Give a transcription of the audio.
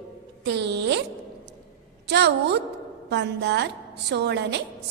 13, 14, 15, 16 ને.